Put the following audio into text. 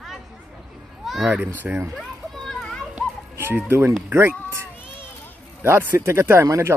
All right, them saying. She's doing great. That's it. Take your time, manager.